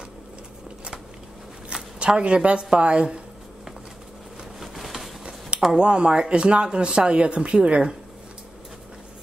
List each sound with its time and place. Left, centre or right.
1.7 s speech: right
4.6 s a sound: centre
5.6 s speech: centre